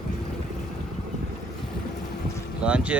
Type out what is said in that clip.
Launch.